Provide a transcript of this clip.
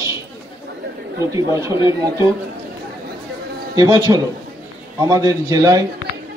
প্রতি বছরের মতো এবছরও আমাদের জেলায়।